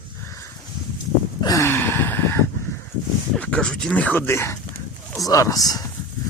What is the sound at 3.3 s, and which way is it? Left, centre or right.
Speech, centre.